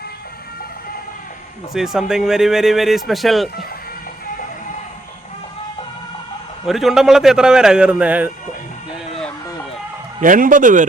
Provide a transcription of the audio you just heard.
This is something very very very special. ഒരു ചുണ്ടൻവള്ളത്തിൽ എത്ര പേരാ കയറുന്നത്? 80 പേര്.